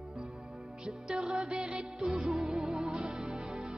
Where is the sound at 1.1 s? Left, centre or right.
Centre.